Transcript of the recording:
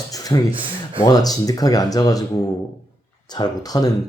주량이 뭐 하나 진득하게 앉아가지고 잘 못하는.